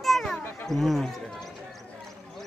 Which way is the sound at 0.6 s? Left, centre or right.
Centre.